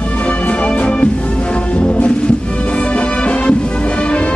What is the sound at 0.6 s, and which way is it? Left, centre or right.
Music, left.